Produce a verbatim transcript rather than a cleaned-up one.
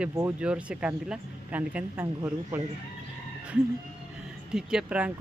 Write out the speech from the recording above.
ସେ ବହୁତ ଜୋର ସେ କାନ୍ଦିଲା, କାନ୍ଦି କାନ୍ଦି ତାଙ୍କ ଘରକୁ ପଳେଇଲା। ଟିକେ ପ୍ରାଙ୍କ।